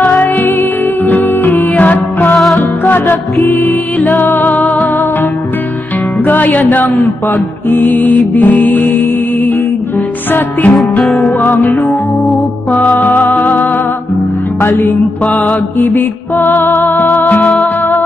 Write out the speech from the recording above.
At pagkadakila, gaya ng pag-ibig sa tinubuang lupa, aling pag-ibig pa.